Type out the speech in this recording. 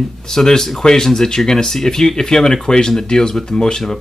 So there's equations that you're going to see. If you have an equation that deals with the motion of a